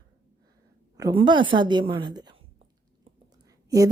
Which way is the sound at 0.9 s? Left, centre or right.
Centre.